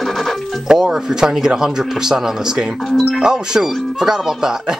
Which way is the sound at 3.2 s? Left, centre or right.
Centre.